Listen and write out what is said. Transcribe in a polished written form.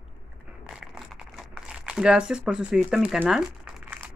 Gracias por suscribirte a mi canal.